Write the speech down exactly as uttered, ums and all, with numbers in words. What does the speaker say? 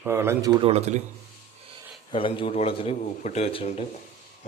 അപ്പോൾ ഇളം ചൂടുവെള്ളത്തിൽ ഇളം ചൂടുവെള്ളത്തിൽ ഉപ്പിട്ട് വെച്ചിട്ടുണ്ട്.